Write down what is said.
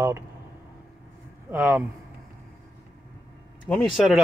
Let me set it up.